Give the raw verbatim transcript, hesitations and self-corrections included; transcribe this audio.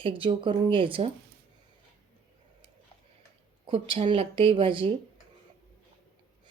एकजीव करून घ्यायचं. खूप छान लागते ही भाजी.